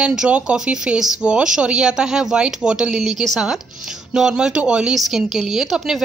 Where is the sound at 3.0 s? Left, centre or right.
Centre.